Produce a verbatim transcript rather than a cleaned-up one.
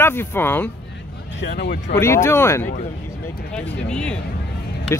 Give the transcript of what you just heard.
Off your phone. What are you doing? He's making a video. You're